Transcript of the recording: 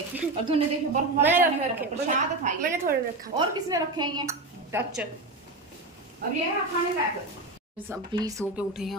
और तूने देखो बर्फ वाला खाने में रखा, प्रसाद था ये। मैंने थोड़े रखा। और किसने रखे हैं ये टच? अब ये है खाने लायक। सब भी सो के उठे हैं।